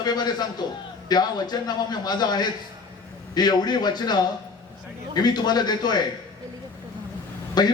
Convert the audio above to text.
सभेमध्ये सांगतो, त्या वचननामा माझा आहेच. ही एवढी वचनं ही मी तुम्हाला देतोय. मग ही.